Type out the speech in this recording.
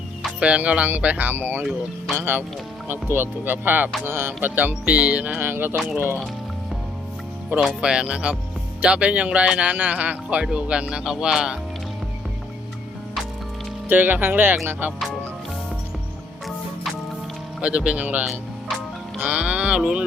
แฟนกำลังไปหาหมออยู่นะครับผมมาตรวจสุขภาพนะฮะประจำปีนะฮะก็ต้องรอแฟนนะครับ จะเป็นอย่างไรนั้นนะฮะคอยดูกันนะครับว่า เจอกันครั้งแรกนะครับผม ว่าจะเป็นอย่างไร ลุ้น